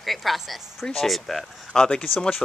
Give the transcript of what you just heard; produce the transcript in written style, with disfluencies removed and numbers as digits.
Great process. Awesome. Appreciate that. Thank you so much for.